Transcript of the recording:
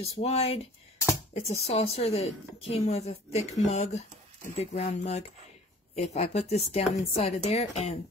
Wide. It's a saucer that came with a thick mug, a big round mug. If I put this down inside of there and